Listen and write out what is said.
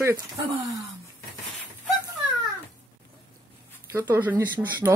Что-то уже не смешно.